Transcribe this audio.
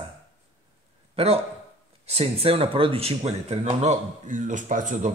Però senza è una parola di 5 lettere, non ho lo spazio dove